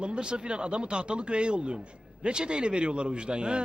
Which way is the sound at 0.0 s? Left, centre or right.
Right.